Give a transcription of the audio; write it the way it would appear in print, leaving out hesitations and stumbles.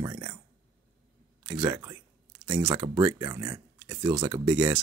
Right now. Exactly. Things like a brick down there. It feels like a big ass.